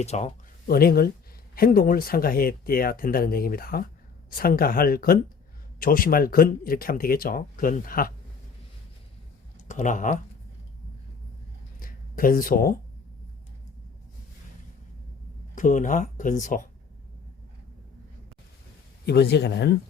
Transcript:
되겠죠. 언행을, 행동을 삼가해야 된다는 얘기입니다. 삼가할 건, 조심할 건 이렇게 하면 되겠죠. 건하, 건하, 건소, 건하, 건소. 이번 시간에는